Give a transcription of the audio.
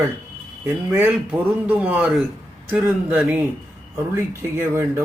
என்மேல் பொருந்துமாறு திருந்தனி அருளி செய்ய வேண்டும்.